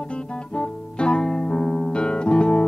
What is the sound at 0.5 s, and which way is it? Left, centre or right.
Music, centre.